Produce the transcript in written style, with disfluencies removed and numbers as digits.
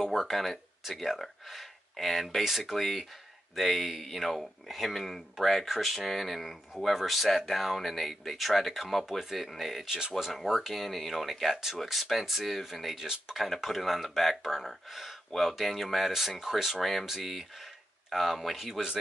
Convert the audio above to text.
Work on it together. And basically, they, you know, him and Brad Christian and whoever sat down and they tried to come up with it, and it just wasn't working, and, you know, and it got too expensive, and they just kind of put it on the back burner. Well, Daniel Madison, Chris Ramsey, when he was